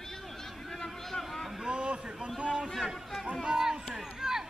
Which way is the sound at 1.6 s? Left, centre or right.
Right.